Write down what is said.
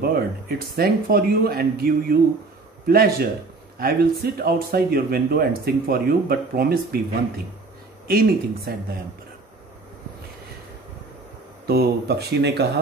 Bird. It sang for you and give you pleasure. I will sit outside your window and sing for you, but promise me one thing. Anything, said the emperor. तो पक्षी ने कहा।